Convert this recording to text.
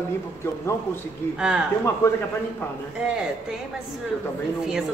Limpo, porque eu não consegui. Ah. Tem uma coisa que é pra limpar, né? É, tem, mas Eu também enfim, essas